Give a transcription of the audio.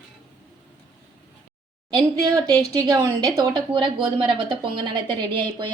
ఎంతో టేస్టీగా ఉండే తోటకూర గోధుమ రవ్వతో పొంగనాలు అయితే రెడీ అయిపోయాయి.